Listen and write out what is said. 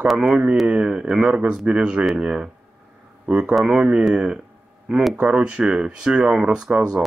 Экономии энергосбережения, у экономии, ну, короче, все я вам рассказал.